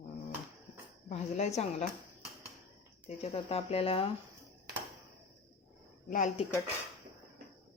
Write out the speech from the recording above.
भाजला आहे चांगला. त्याच्यात आता आपल्याला लाल तिखट.